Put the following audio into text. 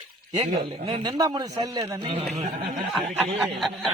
ఏం కాదు, నేను నిన్న ముడి చలి లేదని.